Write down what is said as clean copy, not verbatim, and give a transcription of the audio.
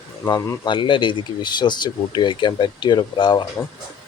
നല്ല രീതിക്ക് വിശ്വസിച്ച് കൂട്ടി വയ്ക്കാൻ പറ്റിയൊരു പ്രാവാണ്.